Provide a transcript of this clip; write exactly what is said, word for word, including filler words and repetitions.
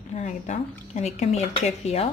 هكذا يعني الكمية الكافيه.